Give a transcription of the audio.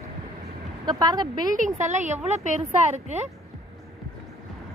இங்கே பாருங்க, பில்டிங்ஸ் எல்லாம் எவ்வளோ பெருசாக இருக்குது.